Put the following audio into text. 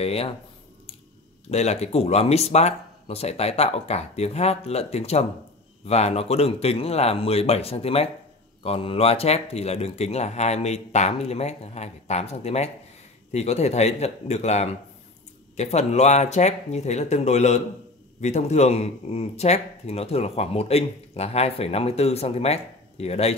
Đây là cái củ loa Mid Bass, nó sẽ tái tạo cả tiếng hát lẫn tiếng trầm và nó có đường kính là 17 cm. Còn loa chép thì là đường kính là 28 mm, 2,8 cm. Thì có thể thấy được là cái phần loa chép như thế là tương đối lớn, vì thông thường chép thì nó thường là khoảng 1 inch là 2,54 cm. Thì ở đây.